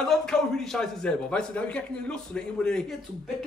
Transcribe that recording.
Ansonsten kauf ich mir die Scheiße selber. Weißt du, da hab ich gar keine Lust, oder irgendwo hier zu betteln.